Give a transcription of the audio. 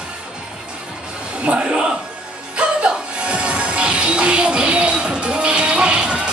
お前はカブト。